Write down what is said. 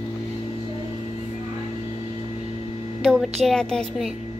दो बच्चे रहते हैं इसमें।